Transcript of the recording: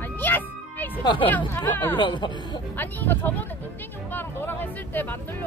아니야, 이 새끼야. 아니 이거 저번에 눈쟁이 오빠랑 너랑 했을 때 만들려고.